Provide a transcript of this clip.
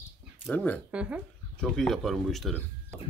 Değil mi? Hı hı. Çok iyi yaparım bu işleri.